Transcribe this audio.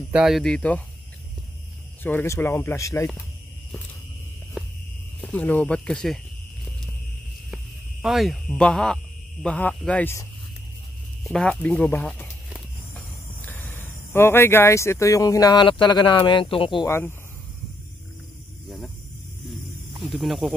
Tayo dito. Sorry guys, wala akong flashlight. Nalobat kasi. Ay, baha. Baha guys. Baha, bingo baha. Okay guys, ito yung hinahanap talaga namin, tungkuan. Yan na. Ang dumi ng kuko.